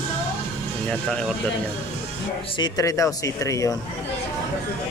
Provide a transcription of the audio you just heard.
Yun yata yung order niya. C3 daw, C3 yun.